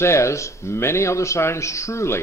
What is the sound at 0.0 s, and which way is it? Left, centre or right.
Speech, left.